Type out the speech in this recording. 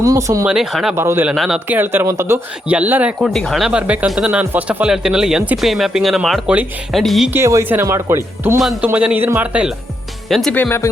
ಸುಮ್ಮನೆ ಹಣ ಬರೋದಿಲ್ಲ. ನಾನು ಅದಕ್ಕೆ ಹೇಳ್ತಾ ಇರುವಂಥದ್ದು, ಎಲ್ಲರ ಅಕೌಂಟಿಗೆ ಹಣ ಬರಬೇಕಂತಂದ್ರೆ ನಾನು first of all ಹೇಳ್ತೀನಲ್ಲ, NCPI ಮ್ಯಾಪಿಂಗನ್ನು ಮಾಡ್ಕೊಳ್ಳಿ ಆ್ಯಂಡ್ eKYCಯನ್ನು ಮಾಡ್ಕೊಳ್ಳಿ. ತುಂಬ ತುಂಬ ಜನ ಇದನ್ನು ಮಾಡ್ತಾ ಇಲ್ಲ. NCPI mapping.